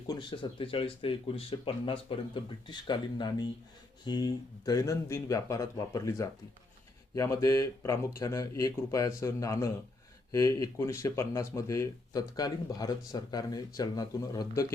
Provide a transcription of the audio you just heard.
1947 ते 1950पर्यंत ब्रिटिशकालीन नाणी ही दैनंदिन व्यापारात वापरली जाते. यामध्ये प्रामुख्यानं 1 रुपयाचं नाणं हे 1950मध्ये तत्कालीन भारत सरकारने चलनातून रद्द.